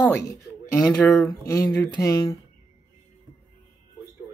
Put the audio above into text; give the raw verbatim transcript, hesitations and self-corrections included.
Enter, entertain.